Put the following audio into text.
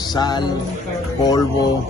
Sal, polvo.